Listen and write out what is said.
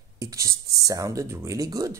It just sounded really good.